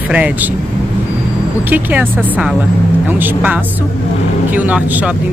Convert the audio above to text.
Fred. O que que é essa sala? É um espaço que o Norte Shopping